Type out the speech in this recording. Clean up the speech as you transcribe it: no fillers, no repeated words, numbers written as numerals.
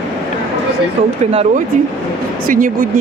Толпи народі. Сьогодні будні.